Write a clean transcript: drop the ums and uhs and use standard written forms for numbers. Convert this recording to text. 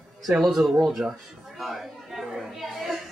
Say hello to the world, Josh. Hi.